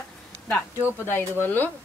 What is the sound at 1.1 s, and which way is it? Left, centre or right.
Speech, left.